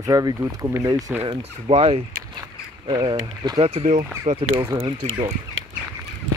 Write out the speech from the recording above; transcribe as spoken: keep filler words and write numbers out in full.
Very good combination, and why uh, the Patterdale? Patterdale is a hunting dog.